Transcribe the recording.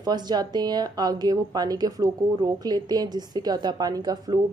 फंस जाते हैं, आगे वो पानी के फ्लो को रोक लेते हैं, जिससे क्या होता है पानी का फ्लो।